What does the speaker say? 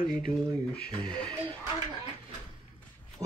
Do you say?